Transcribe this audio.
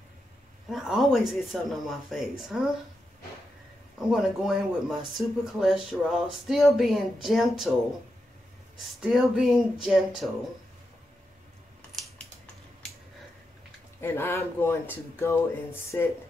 And I always get something on my face, huh? I'm going to go in with my super cholesterol, still being gentle, still being gentle. And I'm going to go and set.